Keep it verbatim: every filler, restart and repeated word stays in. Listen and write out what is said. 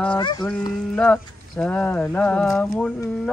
Salatullah salamullah.